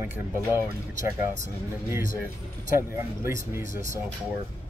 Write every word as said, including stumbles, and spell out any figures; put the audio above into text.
Link in below, you can check out some music, technically unreleased music, so forth.